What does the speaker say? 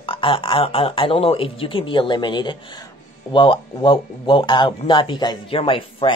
I don't know if you can be eliminated. Well, not because you're my friend.